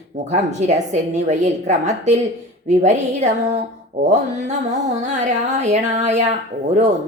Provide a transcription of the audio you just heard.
മുഖം ശിരസ് എന്നിവയിൽ ക്രമത്തിൽ വിപരീതമോ ഓം നമോ നാരായണായ. ഓരോന്നും.